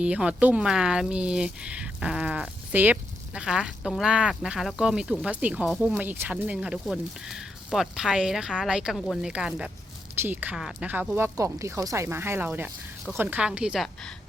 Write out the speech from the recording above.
ห่อตุ้มมามี เซฟนะคะ ตรงรากนะคะ แล้วก็มีถุงพลาสติกห่อหุ้มมาอีกชั้นหนึ่งค่ะทุกคน ปลอดภัยนะคะไร้กังวลในการแบบฉีกขาดนะคะ เพราะว่ากล่องที่เขาใส่มาให้เราเนี่ย ก็ค่อนข้างที่จะ